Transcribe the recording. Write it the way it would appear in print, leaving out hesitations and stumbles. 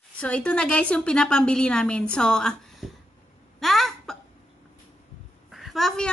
So, ito na guys yung pinapambili namin. So, Papi.